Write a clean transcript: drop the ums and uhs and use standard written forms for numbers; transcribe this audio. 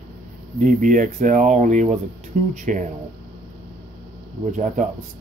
DBXL, only it was a 2-channel, which I thought was